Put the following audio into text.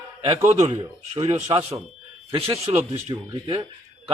একদলীয় স্বৈর শাসন ফেসিস্ট সুলভ দৃষ্টিভঙ্গিতে।